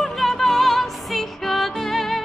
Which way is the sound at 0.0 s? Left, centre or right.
Centre.